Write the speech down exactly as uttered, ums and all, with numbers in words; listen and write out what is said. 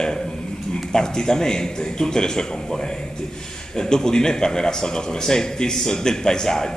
Partitamente in tutte le sue componenti. Eh, dopo di me parlerà Salvatore Settis del paesaggio.